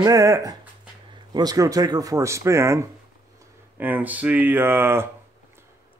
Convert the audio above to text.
That, let's go take her for a spin and see.